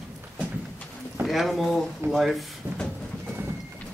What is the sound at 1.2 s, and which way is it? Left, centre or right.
Speech, centre.